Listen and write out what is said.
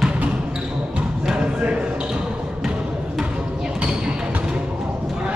7-6.